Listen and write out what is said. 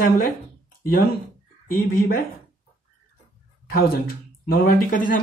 हामीलाई NEV by 1000। Normality कति छ?